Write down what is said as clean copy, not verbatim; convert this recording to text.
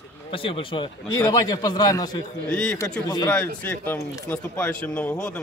Спасибо большое. И давайте поздравим наших И хочу поздравить всех там с наступающим Новым годом.